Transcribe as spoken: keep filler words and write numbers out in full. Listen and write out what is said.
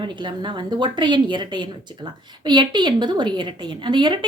பண்ணிக்கலாம்னா வந்து ஒற்றை எண் இரட்டை எண் வச்சுக்கலாம். இப்போ எட்டு என்பது ஒரு இரட்டை எண். அந்த இரட்டை